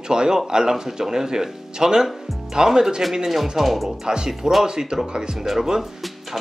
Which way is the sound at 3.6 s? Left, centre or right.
Centre.